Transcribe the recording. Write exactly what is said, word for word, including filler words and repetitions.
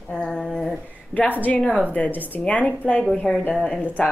Uh, draft genome of the Justinianic plague we heard uh, in the talk.